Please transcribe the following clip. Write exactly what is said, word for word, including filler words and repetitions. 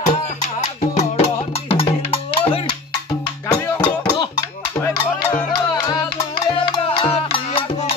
সাগৰত দিছিলো। গাবি।